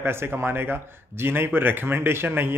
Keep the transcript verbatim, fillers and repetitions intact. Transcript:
पैसे कमाने का। जी नहीं, कोई रिकमेंडेशन नहीं है।